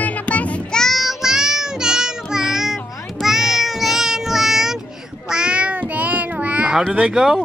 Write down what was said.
On a bus go round and round, round and round, round and round. How do they go?